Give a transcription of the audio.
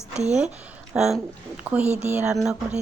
দিয়ে কহি দিয়ে রান্না করে।